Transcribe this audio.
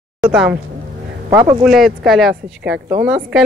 Там папа гуляет с колясочкой, а кто у нас с